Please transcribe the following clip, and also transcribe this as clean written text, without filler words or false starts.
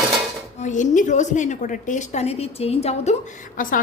ఎన్ని రోజులైనా కూడా టేస్ట్ అనేది చేంజ్ అవ్వదు. ఆ.